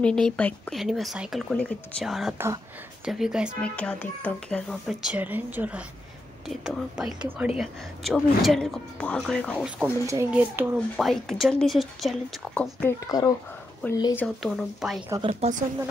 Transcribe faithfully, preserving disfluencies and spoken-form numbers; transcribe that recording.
नई नई बाइक यानी मैं साइकिल को लेकर जा रहा था, जब भी गाइस मैं क्या देखता हूँ कि गाइस वहाँ पे चैलेंज हो रहा है। ये दोनों बाइक क्यों खड़ी है, जो भी चैलेंज को पार करेगा उसको मिल जाएंगे दोनों बाइक। जल्दी से चैलेंज को कंप्लीट करो और ले जाओ दोनों बाइक। अगर पसंद।